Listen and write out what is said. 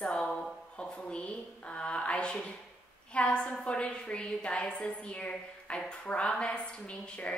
So hopefully I should have some footage for you guys this year. I promise to make sure.